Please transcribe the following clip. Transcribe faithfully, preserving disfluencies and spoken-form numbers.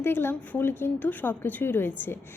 দেখলাম ফুল কিন্তু সব কিছুই রয়েছে।